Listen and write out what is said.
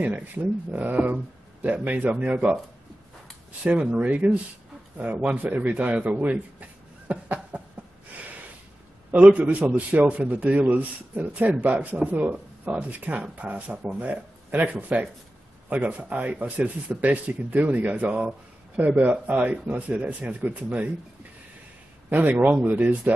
Actually. That means I've now got 7 Reigers, one for every day of the week. I looked at this on the shelf in the dealers, and at $10 I thought, oh, I just can't pass up on that. In actual fact, I got it for 8. I said, is this the best you can do? And he goes, oh, how about 8? And I said, that sounds good to me. The only thing wrong with it is that